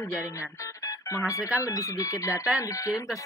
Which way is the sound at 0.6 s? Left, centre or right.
Left.